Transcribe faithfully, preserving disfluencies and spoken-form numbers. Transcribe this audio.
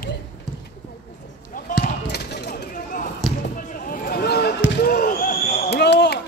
Bravo.